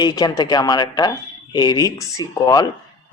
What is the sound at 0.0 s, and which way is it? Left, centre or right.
Speech, centre.